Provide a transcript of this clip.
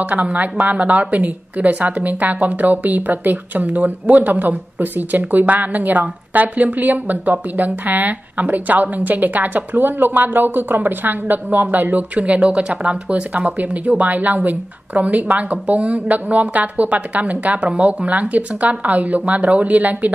កាន់អំណាចបានមកដល់ពេលនេះ គឺដោយសារតែមានការគាំទ្រពីប្រទេសចំនួន4ធំៗ រុស្ស៊ី ចិន គុយបា និងអ៊ីរ៉ង់។ តែភ្លាមៗបន្ទាប់ពីដឹងថាអាមេរិកចោទនឹងចេញដីកាចាប់ខ្លួនលោកម៉ាឌូរ៉ូ គឺក្រុមប្រឆាំងដឹកនាំដោយលោកឈុនហ្កេដូក៏ចាប់ផ្ដើមធ្វើសកម្មភាពនយោបាយឡើងវិញ។ ក្រុមនេះបានកំពុងដឹកនាំការធ្វើបាតុកម្មនិងការប្រមូលកម្លាំងគៀបសង្កត់ឲ្យលោកម៉ាឌូរ៉ូលាលែងពី